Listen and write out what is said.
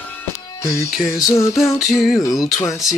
Who cares about you, little twat?